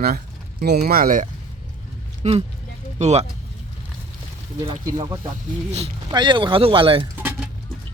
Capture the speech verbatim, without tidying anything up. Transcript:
นะ งงมากเลยอะ อืม ดูอะ เวลากินเราก็จัดกิน ไปเยอะกว่าเขาทุกวันเลย